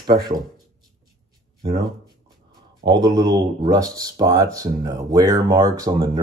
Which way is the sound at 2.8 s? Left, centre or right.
Centre.